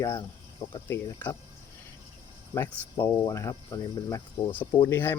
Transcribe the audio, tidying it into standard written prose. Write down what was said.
อย่างปกตินะครับ Max Pro นะครับ ตัวนี้เป็น Max Pro spool ที่ให้